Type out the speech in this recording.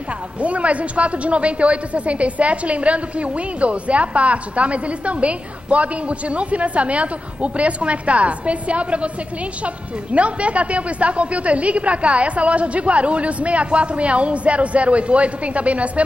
1 mais 24 de 98,67. Lembrando que o Windows é a parte, tá? Mas eles também podem embutir no financiamento. O preço como é que tá? Especial para você, cliente Shoptour. Não perca tempo, Star Computer, ligue pra cá. Essa loja de Guarulhos, 6461-0088. Tem também no SP.